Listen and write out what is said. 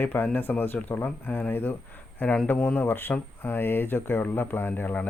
ഈ പ്ലാന്റിനെ സംബന്ധിച്ചിടത്തോളം ഇത് 2-3 വർഷം ഏജൊക്കെയുള്ള പ്ലാന്റുകളാണ്.